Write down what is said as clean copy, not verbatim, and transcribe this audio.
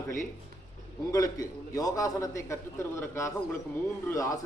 உங்களுக்கு யோகாசனத்தை கற்றுத் தருவதற்காக உங்களுக்கு 3 ஆசிரியர்கள்.